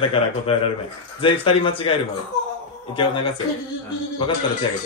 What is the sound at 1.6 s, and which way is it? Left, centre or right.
A man's voice, centre.